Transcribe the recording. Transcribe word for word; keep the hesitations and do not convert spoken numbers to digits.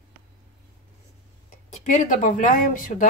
Теперь добавляем сюда.